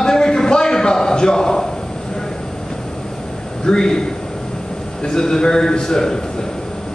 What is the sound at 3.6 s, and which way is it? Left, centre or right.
A man's voice, left.